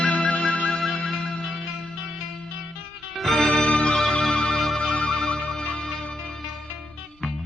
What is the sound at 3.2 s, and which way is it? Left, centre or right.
Music, centre.